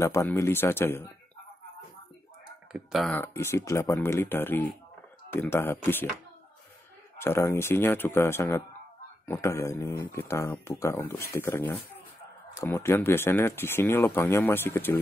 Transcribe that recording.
8 mili saja ya. Kita isi 8 mili dari tinta habis ya. Cara ngisinya juga sangat mudah ya. Ini kita buka untuk stikernya. Kemudian biasanya di sini lubangnya masih kecil.